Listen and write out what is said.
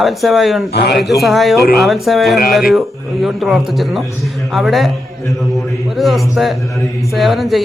ആപൽ സേവാ unit, വൈദ്യസഹായവും ആപൽ സേവയുള്ളൊരു unit പ്രവർത്തിച്ചിരുന്നു. അവിടെ ഒരു ദിവസത്തെ സേവനം.